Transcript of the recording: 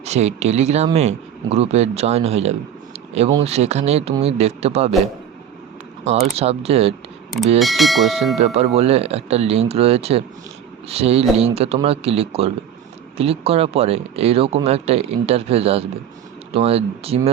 সেই টেলিগ্রামে গ্রুপে জয়েন হয়ে যাবে এবং সেখানেই তুমি দেখতে পাবে all subject BSc question paper বলে একটা লিঙ্ক রয়েছে। সেই লিঙ্কে তোমরা ক্লিক করবে। ক্লিক করার পরে এইরকম একটা ইন্টারফেস আসবে। তোমাদের জিমেল।